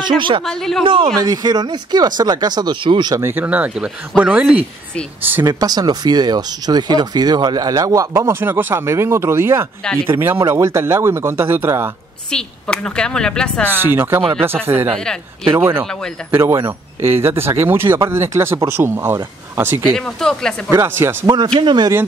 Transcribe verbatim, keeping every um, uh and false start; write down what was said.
Xuxa. No, me dijeron, es que va a ser la casa de Xuxa, me dijeron nada que ver. Bueno, Eli, sí. Se me pasan los fideos. Yo dejé oh. los fideos al, al agua. Vamos a hacer una cosa, me vengo otro día. Dale. Y terminamos la vuelta al lago y me contás de otra. Sí, porque nos quedamos en la plaza. Sí, nos quedamos en la Plaza, Plaza Federal. Federal. Pero bueno, la vuelta. Pero bueno, eh, ya te saqué mucho y aparte tenés clase por Zoom ahora. Así que tenemos todos clase por gracias. Zoom. Bueno, al final no me orienté.